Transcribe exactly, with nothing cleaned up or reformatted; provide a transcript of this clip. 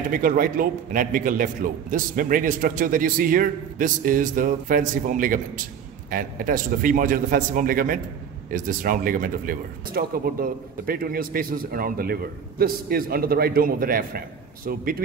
Anatomical right lobe, anatomical left lobe. This membranous structure that you see here, this is the falciform ligament. And attached to the free margin of the falciform ligament is this round ligament of liver. Let's talk about the, the peritoneal spaces around the liver. This is under the right dome of the diaphragm. So between